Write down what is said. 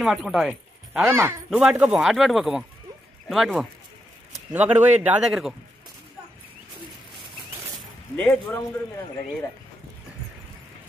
పట్టుకుంటావే రాదమ్మా, నువ్వు పట్టుకోపో, అటు పట్టుకోపో, నువ్వు పట్టుకో, నువ్వు అక్కడికి పోయి డాడీ దగ్గరకు. లే, దూరం ఉండరు మీరు.